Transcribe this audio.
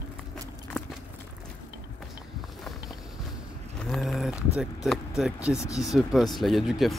Tac, tac, tac, qu'est-ce qui se passe là? Il y a du cafouillage.